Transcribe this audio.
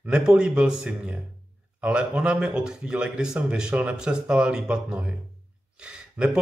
Nepolíbil si mě, ale ona mi od chvíle, kdy jsem vyšel, nepřestala líbat nohy.